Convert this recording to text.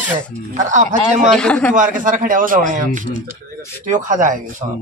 और आप ये मान लो दीवार के सारा खड़ा हो जाओ यहाँ तो यो खा जाएगा सांप।